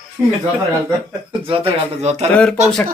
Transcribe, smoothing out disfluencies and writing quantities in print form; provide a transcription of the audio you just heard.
जोतार घालतो, जोतार घालतो, जोतार. तर पाहू शकता.